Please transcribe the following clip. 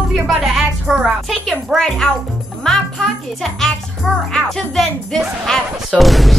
Over here about to ask her out, taking bread out my pocket to ask her out, to then this happen. So